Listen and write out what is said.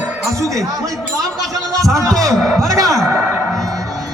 असू दे. मग लांब कशाला जाता? सांगतो बरं का.